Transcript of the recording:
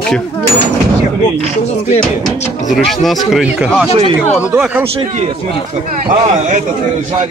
Зручна скринька. А, ну давай, хорошая идея, смотри. А, этот, жарить.